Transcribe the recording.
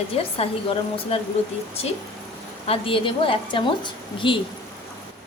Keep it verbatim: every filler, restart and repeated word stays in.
শাহি গরম মশলার গুঁড়ো দিচ্ছি আর দিয়ে দেবো এক চামচ ঘি।